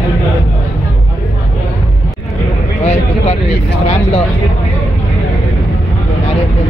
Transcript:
Ducati Scrambler. நிறைய பேர்.